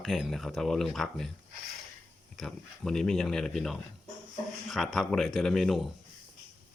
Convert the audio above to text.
แห้งนะครับ ถ้าว่าเรื่องผักเนี่ย นะครับ มื้อนี้มีหยังแหน่ล่ะพี่น้อง ขาดผักบ่ได้แต่ละเมนู